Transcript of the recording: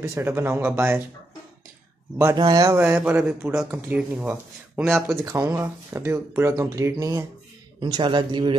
भी सेटअप बनाऊंगा, बाहर बनाया हुआ है पर अभी पूरा कंप्लीट नहीं हुआ, वो मैं आपको दिखाऊंगा, अभी पूरा कंप्लीट नहीं है। इंशाल्लाह अगली वीडियो।